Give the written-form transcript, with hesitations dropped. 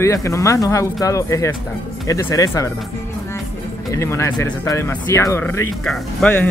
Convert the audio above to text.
Bebidas que más nos ha gustado es esta. Es de cereza, ¿verdad? Sí, limonada de cereza. Es limonada de cereza, está demasiado rica. Vaya.